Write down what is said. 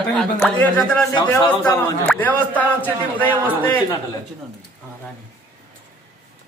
17 జతలన్నీ దేవస్థానం చీటి ఉదయం వస్తే. వచ్చినట్టులే.